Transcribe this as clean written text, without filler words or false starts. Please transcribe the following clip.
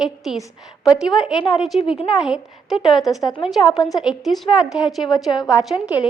31 पतीवर येणारे जी विघ्न आहेत ते टळत असतात. म्हणजे आपण जर 31व्या अध्यायाचे वाचन केले.